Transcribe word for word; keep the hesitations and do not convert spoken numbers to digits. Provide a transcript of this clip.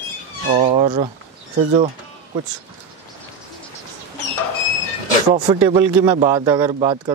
और फिर जो कुछ प्रॉफिटेबल की मैं बात अगर बात करूँ।